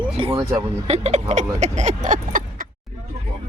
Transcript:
জীবনে চাপেনি, ভালো লাগছে।